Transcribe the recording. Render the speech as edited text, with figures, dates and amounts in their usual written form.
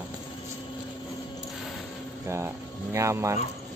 Gak nyaman.